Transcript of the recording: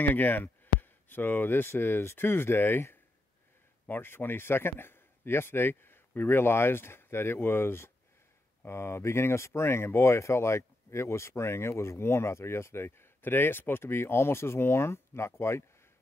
Again. So this is Tuesday, March 22nd. Yesterday we realized that it was beginning of spring, and boy, it felt like it was spring. It was warm out there yesterday. Today it's supposed to be almost as warm, not quite.